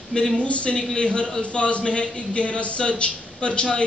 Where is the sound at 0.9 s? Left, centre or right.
Left.